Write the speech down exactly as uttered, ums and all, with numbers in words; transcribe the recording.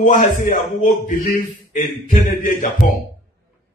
Wɔ ha sɛ a mowɔ belief in Kennedy Agyapong.